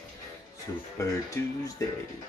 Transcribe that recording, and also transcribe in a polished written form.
Super Tuesday.